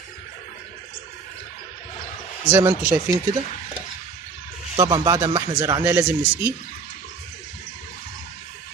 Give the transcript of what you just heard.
زي ما أنتم شايفين كده. طبعا بعد ما إحنا زرعناه لازم نسقيه.